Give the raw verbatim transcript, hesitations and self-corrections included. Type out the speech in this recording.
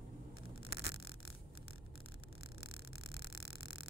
(no speech)